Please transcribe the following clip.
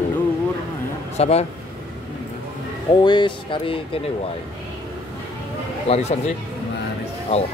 Dhuwur mah ya. Siapa? Oh wis kari kene wae. Larisan sih. Laris.